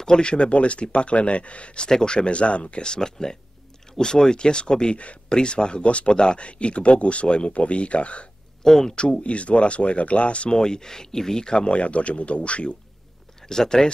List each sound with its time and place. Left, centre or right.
0.2 s speech: left
1.9 s speech: left
5.8 s speech: left
6.1 s speech: left
8.6 s speech: centre
9.2 s speech: left
10.5 s speech: left
11.4 s speech: left
11.7 s speech: left
13.4 s speech: centre